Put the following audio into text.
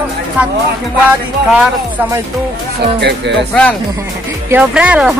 1, 2, 3 sama itu. Oke, guys. Diobral.